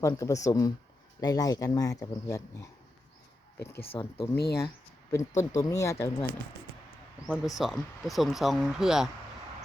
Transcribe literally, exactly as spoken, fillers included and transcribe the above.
พรก็ผสมไล่ๆกันมาจ้ะเพื่อนๆเนี่ย เป็นเกสรตัวเมีย เป็นต้นตัวเมียจ้ะเพื่อนๆพรผสมผสมสองเทื่อ